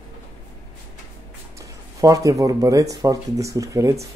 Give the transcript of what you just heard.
Foarte vorbăreț, foarte descurcăreț.